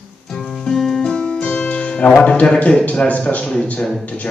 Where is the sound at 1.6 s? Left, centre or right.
Left.